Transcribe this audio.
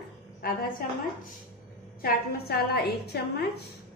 आधा चम्मच, चाट मसाला 1 चम्मच।